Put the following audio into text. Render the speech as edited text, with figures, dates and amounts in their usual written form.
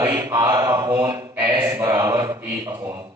गई R upon S बराबर P upon.